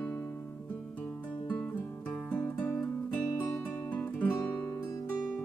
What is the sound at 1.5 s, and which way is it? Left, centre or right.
Music, centre.